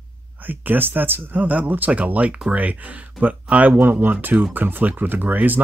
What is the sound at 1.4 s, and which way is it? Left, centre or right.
Speech, right.